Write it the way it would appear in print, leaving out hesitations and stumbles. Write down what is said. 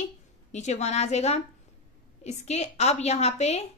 नीचे 1 आ जाएगा इसके। अब यहाँ पे।